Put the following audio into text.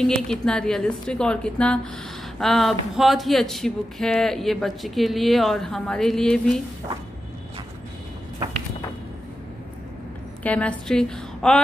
कितना रियलिस्टिक और कितना बहुत ही अच्छी बुक है ये बच्चे के लिए और हमारे लिए भी। केमिस्ट्री। और।